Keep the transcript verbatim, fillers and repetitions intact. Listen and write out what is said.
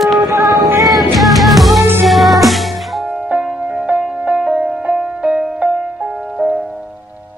The window.